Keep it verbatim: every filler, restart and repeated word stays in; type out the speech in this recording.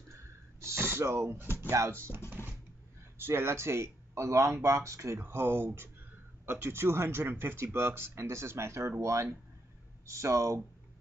So yeah, it's, so yeah, let's say a long box could hold up to two hundred and fifty books, and this is my third one. So.